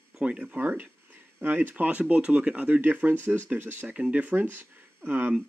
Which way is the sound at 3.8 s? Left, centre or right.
Right.